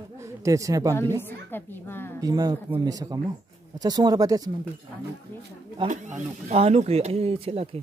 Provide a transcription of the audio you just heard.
De, chinga bambini? Bima kuma mesokamo. Acha, songara badiachim ambi? Anugre. Ai, chel·ake.